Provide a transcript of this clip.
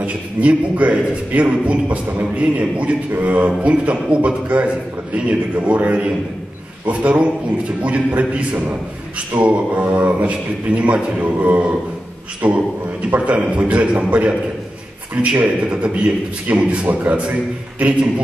Значит, не пугайтесь, первый пункт постановления будет пунктом об отказе в продлении договора аренды. Во втором пункте будет прописано, что значит, предпринимателю, что департамент в обязательном порядке включает этот объект в схему дислокации. Третьим